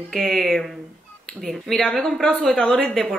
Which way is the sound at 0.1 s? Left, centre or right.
Centre.